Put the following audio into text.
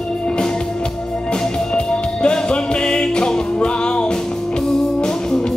There's a man coming round.